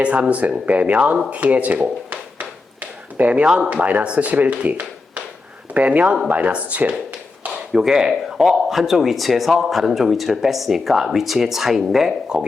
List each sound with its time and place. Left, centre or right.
0.0 s speech: right
3.4 s speech: centre
3.7 s speech: right
7.7 s speech: centre